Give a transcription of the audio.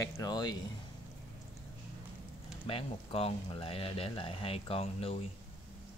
Rồi bán một con mà lại để lại hai con nuôi.